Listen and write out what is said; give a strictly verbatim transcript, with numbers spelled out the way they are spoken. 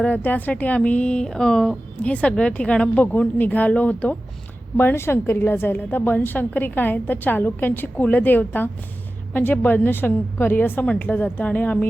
तर त्यासाठी आम्ही हे सगळं ठिकाणं बघून निघालो होतो बनशंकरीला जायला. तर बनशंकरी काय, तर चालुक्यांची कुलदेवता म्हणजे बनशंकरी असं म्हटलं जातं. आणि आम्ही.